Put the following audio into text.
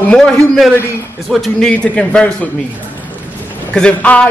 More humility is what you need to converse with me. Because if I